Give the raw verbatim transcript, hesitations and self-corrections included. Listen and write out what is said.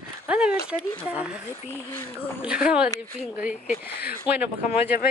Hola, Mercedita. Nos vamos de pingo. Nos vamos de pingo, dice. Bueno, pues como ya veis,